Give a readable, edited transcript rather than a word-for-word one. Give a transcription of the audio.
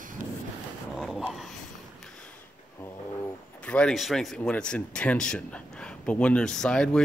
Providing strength when it's in tension, but when they're sideways.